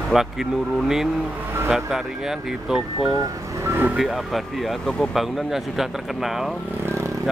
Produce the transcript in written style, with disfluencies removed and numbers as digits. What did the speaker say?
Lagi nurunin bata ringan di toko Budi Abadi ya, toko bangunan yang sudah terkenal.